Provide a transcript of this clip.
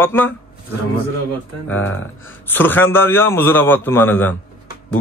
Muzrabotmi? Muzrabotdan. Ha. Surxondaryo Muzrabot tumanidan.